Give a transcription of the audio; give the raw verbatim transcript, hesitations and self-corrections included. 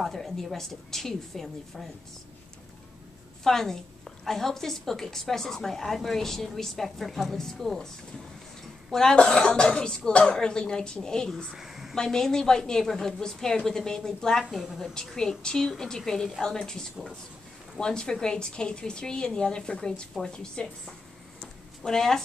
Father and the arrest of two family friends. Finally, I hope this book expresses my admiration and respect for public schools. When I was in elementary school in the early nineteen eighties, my mainly white neighborhood was paired with a mainly black neighborhood to create two integrated elementary schools, one's for grades K through three and the other for grades four through six. When I asked